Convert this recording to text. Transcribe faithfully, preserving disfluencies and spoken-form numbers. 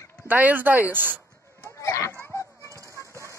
Dajesz, dajesz.